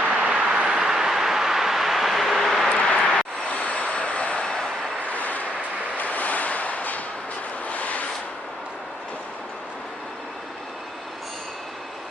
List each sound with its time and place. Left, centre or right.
0.0 s vehicle: right; by 2.6 s centre
3.0 s vehicle: centre
3.5 s vehicle: left
6.0 s a sound: left